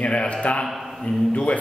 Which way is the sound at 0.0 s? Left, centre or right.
Left.